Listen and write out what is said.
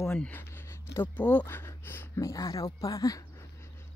Ito po, may araw pa.